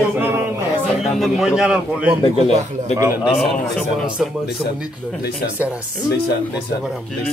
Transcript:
Non, li mën mooy ñaanal ko léegi. Dëgg la, dëgg la, ndeysaan. Sama nit la depuis Seras. Ndeysaan, ndeysaan. Jabaram.